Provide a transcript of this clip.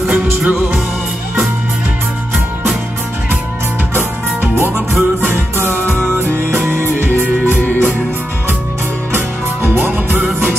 Control. I want a perfect body. I want a perfect.